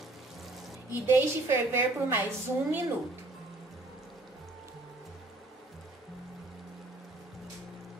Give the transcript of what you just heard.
E deixe ferver por mais um minuto.